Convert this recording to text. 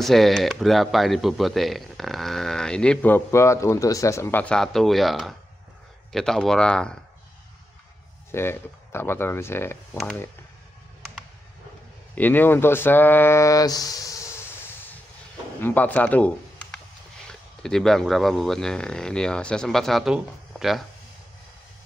Berapa ini bobotnya? Nah, ini bobot untuk size 41 ya. Kita ora. Sik, tak pateni sik, walik. Ini untuk size 41. Ditimbang berapa bobotnya? Ini ya, size 41 udah.